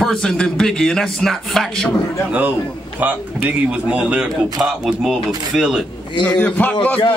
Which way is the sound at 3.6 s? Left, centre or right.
Centre.